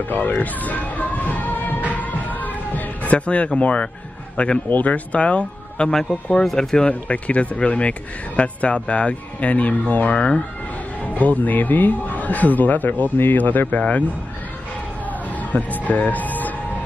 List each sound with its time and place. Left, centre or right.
0.1 s speech: left
1.9 s music: left
4.6 s speech: left
5.9 s speech: centre
6.8 s speech: left
10.1 s speech: centre
11.1 s speech: left
15.0 s music: left